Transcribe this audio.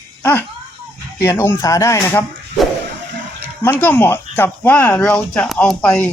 อ่ะ เปลี่ยนองศาได้นะครับ มันก็เหมาะกับว่าเราจะเอาไป